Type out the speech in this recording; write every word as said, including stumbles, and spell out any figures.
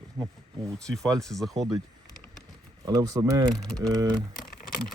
Ну, у ці фальці заходить, але в саме е,